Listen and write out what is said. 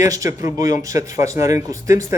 Jeszcze próbują przetrwać na rynku z tym.